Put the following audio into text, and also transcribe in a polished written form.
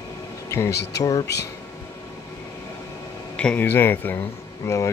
Can't use the torps. Can't use anything. Now I